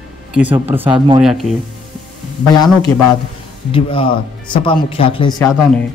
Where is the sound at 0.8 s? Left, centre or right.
Centre.